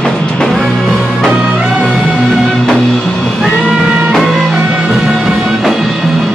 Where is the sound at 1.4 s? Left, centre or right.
Right.